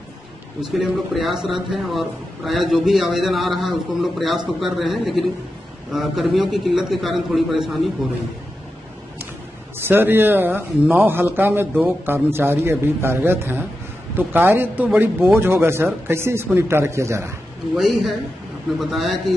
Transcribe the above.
उसके लिए हम लोग प्रयासरत हैं और प्रायः जो भी आवेदन आ रहा है उसको हम लोग प्रयास तो कर रहे हैं, लेकिन कर्मियों की किल्लत के कारण थोड़ी परेशानी हो रही है। सर, ये 9 हल्का में 2 कर्मचारी अभी कार्यरत हैं, तो कार्य तो बड़ी बोझ होगा सर, कैसे इसको निपटारा किया जा रहा है? वही है, आपने बताया कि।